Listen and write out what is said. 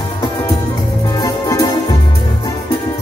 (no speech)